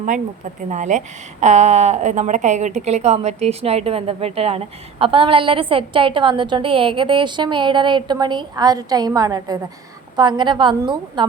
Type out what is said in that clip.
34 നമ്മുടെ കൈകൊട്ടിക്കളി കോമ്പറ്റീഷനുമായിട്ട് ബന്ധപ്പെട്ടിട്ടാണ്. അപ്പോൾ നമ്മളെല്ലാവരും സെറ്റായിട്ട് വന്നിട്ടുണ്ട്. ഏകദേശം 7:30 8 മണി ആ ഒരു ടൈമാണ് കേട്ടോ ഇത്. അപ്പോൾ അങ്ങനെ വന്നു.